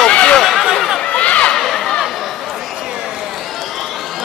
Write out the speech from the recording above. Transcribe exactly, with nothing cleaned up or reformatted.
없어요.